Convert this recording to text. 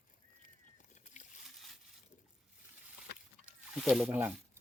มันเปิดลงข้างล่าง